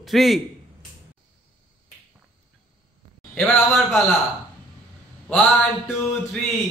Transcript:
3। এবার আমার পালা। 1 2 3।